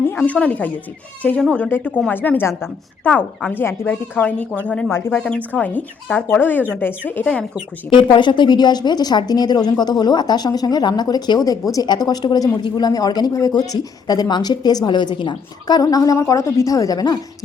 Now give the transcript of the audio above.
আমি সোনালি খাইয়েছি, সেই জন্য ওজনটা একটু কম আসবে আমি জানতাম। তাও আমি যে অ্যান্টিবায়োটিক খাওয়াইনি, কোনো ধরনের মাল্টিভাইটামিনস খাওয়াইনি, তারপরেও এই ওজনটা এসেছে, এটাই আমি খুব খুশি। এর পরের সপ্তাহে ভিডিও আসবে যে 60 দিনে এদের ওজন কত হলো, আর তার সঙ্গে সঙ্গে রান্না করে খেয়েও দেখবো যে এত কষ্ট করে যে মুরগিগুলো আমি অর্গ্যানিকভাবে করছি তাদের মাংসের টেস্ট ভালো হয়েছে কিনা। কারণ না হলে আমার করা তো বৃথা হয়ে যাবে না।